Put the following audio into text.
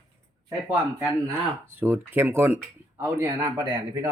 ใส่พร้อมกันนะ สูตรเข้มข้น เอาเนี่ยน้ำปลาแดกนี่พี่น้อง